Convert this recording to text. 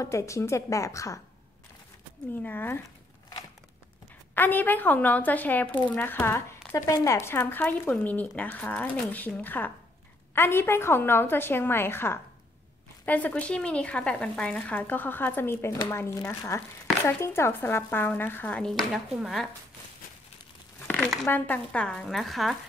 7 ชิ้น 7 แบบค่ะ นี่นะ อันนี้เป็นของน้องจากชัยภูมินะคะ จะเป็นแบบชามข้าวญี่ปุ่นมินินะคะ 1 ชิ้นค่ะ อันนี้เป็นของน้องจากเชียงใหม่ค่ะ เป็นสกุชี่มินิค่ะแบบกันไปนะคะ ก็คร่าวๆจะมีเป็นประมาณนี้นะคะซักจิ้งจอกซาลาเปานะคะ อันนี้ดีนะคุมะเค้กบ้านต่างๆนะคะ